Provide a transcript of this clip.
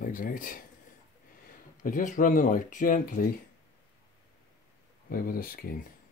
Legs out. I just run the knife gently over the skin.